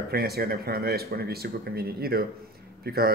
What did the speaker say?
Putting a single put on this wouldn't be super convenient either, because